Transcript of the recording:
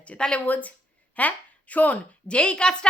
তাহলে বোঝ। হ্যাঁ শোন, যেই কাজটা।